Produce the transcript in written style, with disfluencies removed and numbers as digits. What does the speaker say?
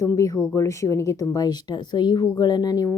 ತುಂಬಿ ಹೂಗಳು ಶಿವನಿಗೆ ತುಂಬ ಇಷ್ಟ. ಸೊ ಈ ಹೂಗಳನ್ನು ನೀವು.